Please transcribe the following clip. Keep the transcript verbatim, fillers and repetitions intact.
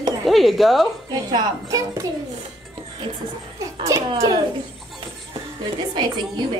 There you go. Good job. It's a hug. Do it this way, it's a U.